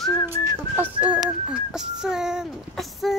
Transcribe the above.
Awesome, awesome, awesome.